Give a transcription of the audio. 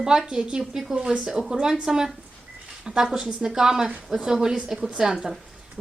Собаки, які опікувалися охоронцями, а також лісниками оцього ліс-екоцентр.